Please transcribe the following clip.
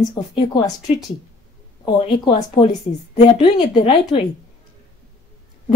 Of ECOWAS treaty or ECOWAS policies. They are doing it the right way.